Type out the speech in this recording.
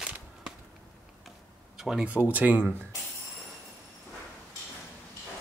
2014.